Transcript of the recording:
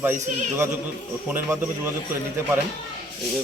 বা যোগাযোগ ফোনের মাধ্যমে যোগাযোগ করে নিতে পারেন।